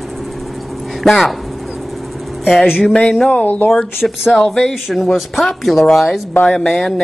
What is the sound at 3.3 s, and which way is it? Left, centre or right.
Speech, left.